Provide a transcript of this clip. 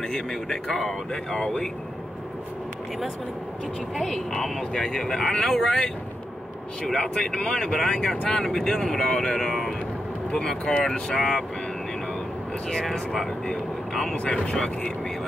To hit me with that car all day, all week. They must want to get you paid. I almost got hit. I know, right? Shoot, I'll take the money, but I ain't got time to be dealing with all that. Put my car in the shop, and you know, it's a lot to deal with. I almost had a truck hit me.